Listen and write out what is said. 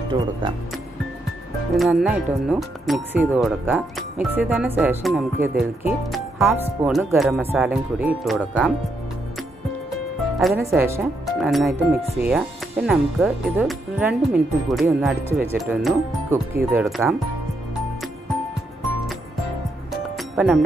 ഇട്ട് കൊടുക്കാം. ഇത് നന്നായിട്ടൊന്ന് മിക്സ് ചെയ്ത് കൊടുക്കുക. മിക്സ് ചെയ്തതിന് ശേഷം നമുക്ക് ഇതിലേക്ക് ഹാഫ് സ്പൂണ് ഗരം മസാലയും കൂടി ഇട്ട് കൊടുക്കാം. അതിനുശേഷം നന്നായിട്ട് മിക്സ് ചെയ്യുക. പിന്നെ നമുക്ക് ഇത് 2 മിനിറ്റും കൂടി ഒന്ന് അടിച്ച് വെച്ചിട്ടൊന്ന് കുക്ക് ചെയ്തെടുക്കാം. അപ്പം നമ്മുടെ